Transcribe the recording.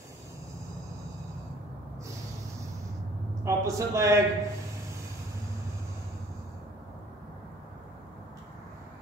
Opposite leg.